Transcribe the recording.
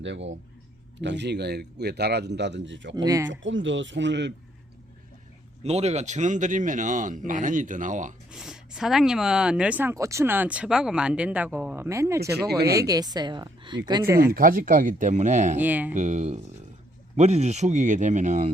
되고 당신이 그냥 위에 달아준다든지 조금 더 손을 노래가 1,000원 들이면은 10,000원이 더 나와. 사장님은 늘상 고추는 처박으면 안 된다고 맨날 그치, 저보고 얘기했어요. 이 고추는 가지가기 때문에 예. 그 머리를 숙이게 되면은.